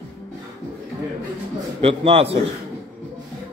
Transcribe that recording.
15.